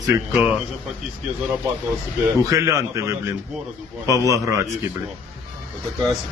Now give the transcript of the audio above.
Уже практически зарабатывал себе. Ухилянты вы, блин. Городу, понял? И Павлоградский, блин. Всё. Вот такая.